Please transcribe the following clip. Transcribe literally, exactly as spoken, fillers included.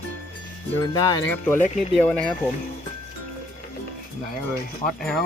เดินได้นะครับ ตัวเล็กนิดเดียวนะครับผม ไหนเอ่ยออสแอล